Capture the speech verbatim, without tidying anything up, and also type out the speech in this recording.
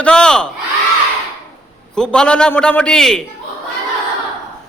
তো খুব ভালো না মোটামুটি?